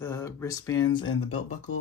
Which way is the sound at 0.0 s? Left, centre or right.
Centre.